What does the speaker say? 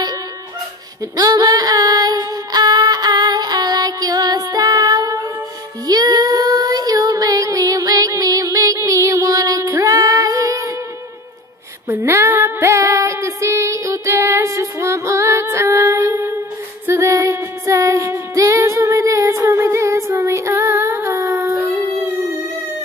And oh my, I like your style. You make me, make me, make me wanna cry. But now I beg to see you dance just one more time. So they say, dance for me, dance for me, dance for me, oh, oh.